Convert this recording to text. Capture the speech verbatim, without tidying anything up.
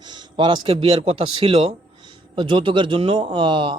ওর আজকে বিয়ের কথা ছিল, যৌতুকের জন্য। আহ,